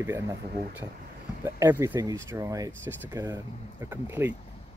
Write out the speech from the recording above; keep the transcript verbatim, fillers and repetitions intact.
Give it another water. But everything is dry. It's just a, a complete